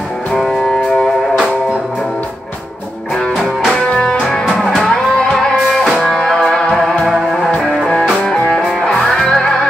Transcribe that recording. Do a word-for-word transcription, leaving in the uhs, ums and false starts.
(no speech)